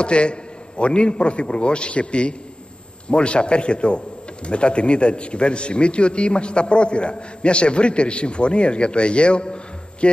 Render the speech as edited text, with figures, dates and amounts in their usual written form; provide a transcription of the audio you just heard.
Τότε ο νυν πρωθυπουργός είχε πει, μόλις απέρχεται μετά την ήττα της κυβέρνησης Σημίτη, ότι είμαστε στα πρόθυρα μιας ευρύτερης συμφωνίας για το Αιγαίο. Και